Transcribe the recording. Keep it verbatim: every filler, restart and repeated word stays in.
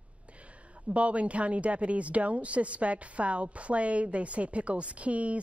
Baldwin County deputies don't suspect foul play. They say Pickles' keys.